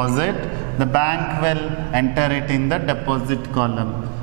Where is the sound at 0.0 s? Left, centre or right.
Centre.